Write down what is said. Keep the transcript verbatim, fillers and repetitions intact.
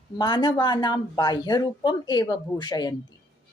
मानवानां बाह्यरूपम् एव भूषयन्ति.